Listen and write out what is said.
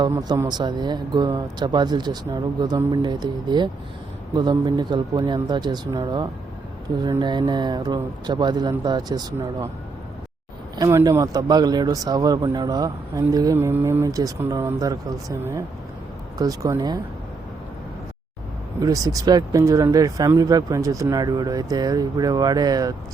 మొత్తం వస్తుంది. చపాతీలు చేస్తున్నాడు. గోధుమ పిండి అయితే ఇది. గోధుమ పిండి కలుపుకొని అంతా చేస్తున్నాడు. చూడండి, ఆయనే చపాతీలు అంతా చేస్తున్నాడు. ఏమంటే మా తబ్బాకు లేడు, సాఫర్ పడినాడు. అందుకే మేమే చేసుకుంటాం అందరు కలుసుకొని. వీడు సిక్స్ ప్యాక్ పెంచుడంటే ఫ్యామిలీ ప్యాక్ పెంచుతున్నాడు వీడు అయితే. ఇప్పుడు వాడే.